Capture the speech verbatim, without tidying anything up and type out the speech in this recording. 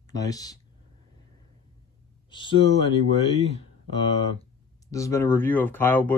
Nice. So anyway, uh, this has been a review of Kyle Busch.